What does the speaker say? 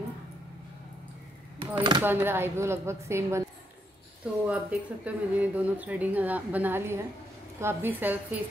और इस बार मेरा आईब्रो लगभग सेम बना। तो आप देख सकते हो मैंने दोनों थ्रेडिंग बना ली है। तो आप भी सेल्फ ही।